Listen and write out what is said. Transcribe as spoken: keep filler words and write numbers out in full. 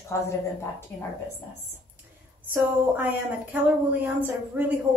Positive impact in our business. So I am at Keller Williams. I really hope